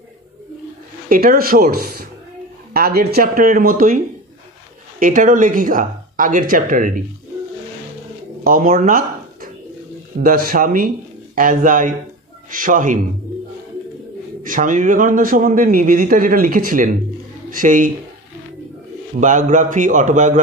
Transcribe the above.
এটারও সোর্স আগের চ্যাপ্টারের মতোই, এটারও লেখিকা আগের চ্যাপ্টারেরই, Amarnath, the Swami as I saw him. Swami Vivekananda সম্বন্ধে নিবেদিতা যেটা লিখেছিলেন সেই বায়োগ্রাফি, অটোবায়োগ্রাফি।